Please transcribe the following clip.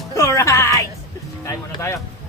Alright! Kain muna tayo.